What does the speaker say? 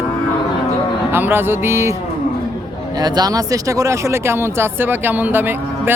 আমরা যদি জানার চেষ্টা করে আসলে কেমন চাচ্ছে বা কেমন দামে।